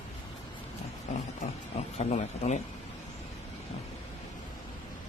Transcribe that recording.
เอาคันตรงไหนคันตรงนี้